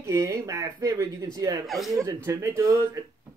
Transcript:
My favorite, you can see I have onions and tomatoes.